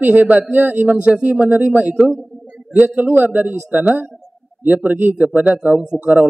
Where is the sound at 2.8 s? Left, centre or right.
Right.